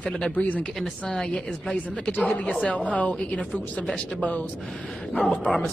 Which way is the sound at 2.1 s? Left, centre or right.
Left.